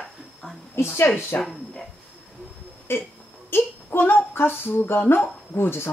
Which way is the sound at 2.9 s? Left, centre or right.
Left.